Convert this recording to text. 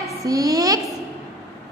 6.